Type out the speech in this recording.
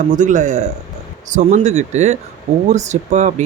முதுகில் சுமந்துக்கிட்டு ஒவ்வொரு ஸ்டெப்பாக அப்படியே.